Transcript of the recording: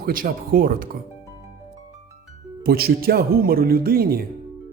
Хоча б коротко. Почуття гумору людині.